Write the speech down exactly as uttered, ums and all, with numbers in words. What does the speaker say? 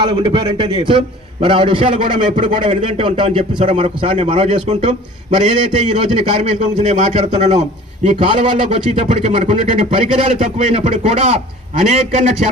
ఉండిపోయారంటే అది మరి ఆవిడ విషయాలు కూడా మేము ఎప్పుడు కూడా వెనుదంటూ ఉంటామని చెప్పి సరే మరొకసారి నేను మనవి చేసుకుంటూ, మరి ఏదైతే ఈ రోజుని కార్మికుల గురించి నేను మాట్లాడుతున్నానో, ఈ కాలువల్లోకి వచ్చేటప్పటికి మనకు ఉన్నటువంటి పరికరాలు తక్కువైనప్పటికీ కూడా అనేక.